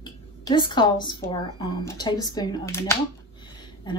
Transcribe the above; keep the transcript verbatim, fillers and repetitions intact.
This calls for um, a tablespoon of vanilla and